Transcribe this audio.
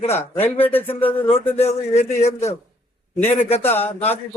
ఇక్కడ railway station లేదు, road లేదు, ఇవన్నీ ఏం లేవు. నేను నాకు.